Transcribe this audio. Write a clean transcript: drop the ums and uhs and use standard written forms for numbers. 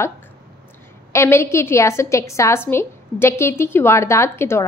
अमेरिकी रियासत टेक्सास में डकैती की वारदात के दौरान।